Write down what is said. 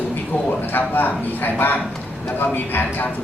พี่โก้นะครับว่ามีใครบ้าง แล้วก็มีแผนการฝึก